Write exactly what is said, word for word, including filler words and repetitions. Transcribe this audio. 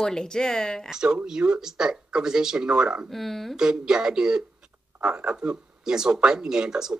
Boleh je. So you start conversation dengan orang, Hmm. kan dia ada uh, apa yang sopan dengan yang tak sopan.